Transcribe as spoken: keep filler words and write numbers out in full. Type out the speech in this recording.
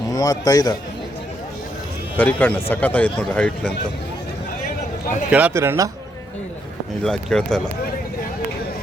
ಮೂವತ್ತೈದು. ಕರಿಕಣ್ಣು ಸಖತ್ತಾಗೈತೆ ನೋಡ್ರಿ. Height length ಕೇಳತ್ತೀರಣ್ಣ? ಇಲ್ಲ, ಕೇಳ್ತಾ ಇಲ್ಲ.